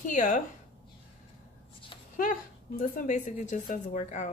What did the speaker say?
Here. This one basically just says workout.